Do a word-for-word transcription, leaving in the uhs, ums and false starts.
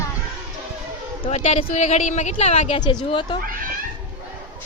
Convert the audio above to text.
તો અત્યારે સૂર્યઘડીમાં કેટલા વાગ્યા છે જુઓ તો.